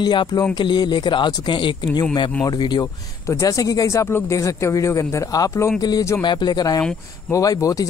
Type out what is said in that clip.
आप लोगों के लिए लेकर आ चुके हैं एक new map mode video. तो जैसे कि गाइस आप लोग देख सकते हो वीडियो के अंदर आप लोगों के लिए जो मैप लेकर आया हूँ वो भाई बहुत ही।